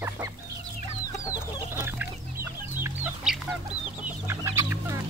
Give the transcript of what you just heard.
(no speech)